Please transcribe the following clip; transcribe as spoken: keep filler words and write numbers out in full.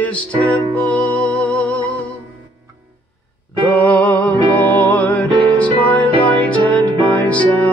His temple. The Lord is my light and my salvation.